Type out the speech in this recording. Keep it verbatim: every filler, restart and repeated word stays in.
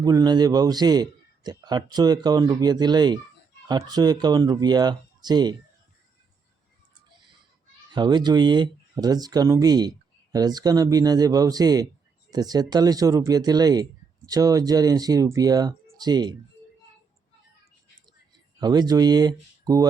ગુલના જે ભાવ છે તે આઠસો એકાવન રૂપિયાથી લઈ આઠસો એકાવન રૂપિયા છે. હવે જોઈએ રજકાનું બી. રજકાના બીના જે ભાવ છે તે છેતાલીસો રૂપિયાથી લઈ છ હજાર એંસી રૂપિયા છે. હવે જોઈએ ગુવાર.